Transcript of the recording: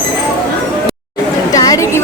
ಡ್ಯಾಡಿಗೆ.